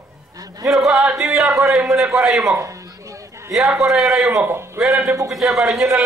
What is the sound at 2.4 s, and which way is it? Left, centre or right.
Speech, right.